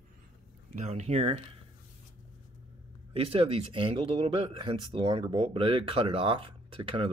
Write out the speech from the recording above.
Down here, I used to have these angled a little bit, hence the longer bolt, but I did cut it off to kind of